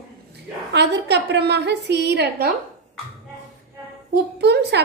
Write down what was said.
அதற்கப்புறமாக சீரகம், உப்பும்.